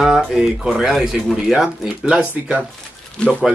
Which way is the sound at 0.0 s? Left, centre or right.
Centre.